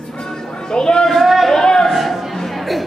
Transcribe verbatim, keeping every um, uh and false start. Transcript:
Shoulders! Shoulders!